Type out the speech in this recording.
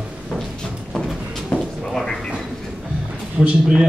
Слова какие. Очень приятно.